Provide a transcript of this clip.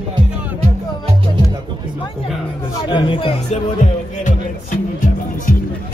Ssebo.